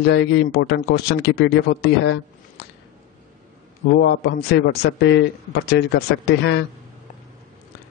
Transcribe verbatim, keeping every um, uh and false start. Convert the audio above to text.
जाएगी। Important question की PDF होती है, वो आप हमसे व्हाट्सएप पे परचेज कर सकते हैं।